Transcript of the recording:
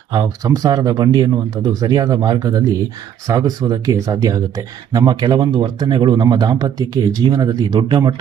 ಆ ಸಂಸಾರದ ಬಂಡಿ ಅನ್ನುವಂಥದ್ದು ಸರಿಯಾದ ಮಾರ್ಗದಲ್ಲಿ ಸಾಗಿಸುವುದಕ್ಕೆ ಸಾಧ್ಯ ಆಗುತ್ತೆ. ನಮ್ಮ ಕೆಲವೊಂದು ವರ್ತನೆಗಳು ನಮ್ಮ ದಾಂಪತ್ಯಕ್ಕೆ ಜೀವನದಲ್ಲಿ ದೊಡ್ಡ ಮಟ್ಟದ.